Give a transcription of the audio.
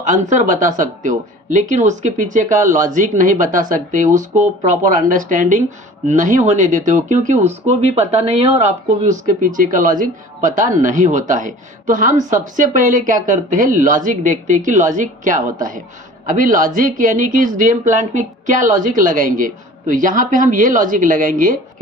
Answer बता सकते हो, लेकिन उसके पीछे का लॉजिक नहीं बता सकते, उसको प्रॉपर अंडरस्टैंडिंग नहीं होने देते हो, क्योंकि उसको भी पता नहीं है और आपको भी उसके पीछे का लॉजिक पता नहीं होता है। तो हम सबसे पहले क्या करते हैं, लॉजिक देखते हैं कि लॉजिक क्या होता है। अभी लॉजिक यानी कि इस डीएम प्लांट में क्या लॉजिक लगाएंगे, तो यहाँ पे हम ये लॉजिक लगाएंगे।